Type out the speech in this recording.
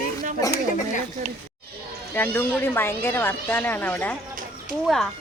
രണ്ടും കൂടി ഭയങ്കര വർത്താനാണ് അവിടെ. പോവാ.